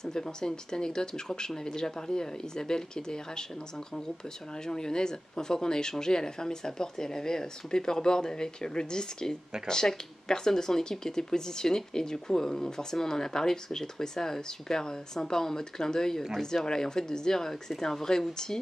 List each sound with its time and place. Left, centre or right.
0.0 s speech: centre
4.6 s speech: centre